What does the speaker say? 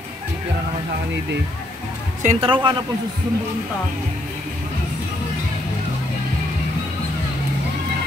Pira naman sa kanidi. Sentro ka na pong susunduon ta.